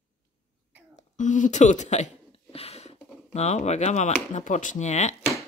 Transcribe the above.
Tutaj. No, uwaga, mama napocznie.